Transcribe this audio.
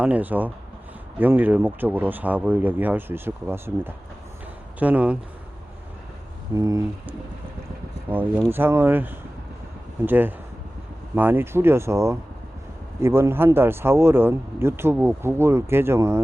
안에서 영리를 목적으로 사업을 영위할 수 있을 것 같습니다. 저는 영상을 이제 많이 줄여서 이번 한 달 4월은 유튜브 구글 계정을.